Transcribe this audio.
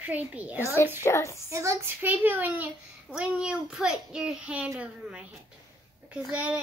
Creepy. Yes, it does. It looks creepy when you put your hand over my head, because then.